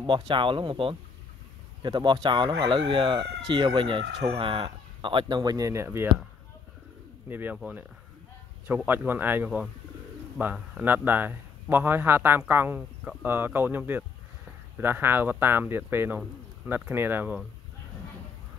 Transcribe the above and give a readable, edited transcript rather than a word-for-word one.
បោះចោលហ្នឹងបងប្អូន យកទៅបោះចោលហ្នឹង ឥឡូវវាជាវិញហើយ ឈូសអាអុចហ្នឹងវិញនេះ វានេះវាបងប្អូន នេះឈូសអុចខ្លួនឯងបងប្អូន។ បាទ អាណិតដែរបោះឲ្យហើតាមកង់កូនខ្ញុំទៀត គេថាហើមកតាមទៀតពេលនោះ អាណិតគ្នាដែរបងប្អូន។